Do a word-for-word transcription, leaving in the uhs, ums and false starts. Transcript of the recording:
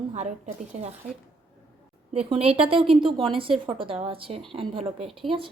আরও একটা দিকে দেখাই। দেখুন, এটাতেও কিন্তু গণেশের ফটো দেওয়া আছে এনভেলপে, ঠিক আছে।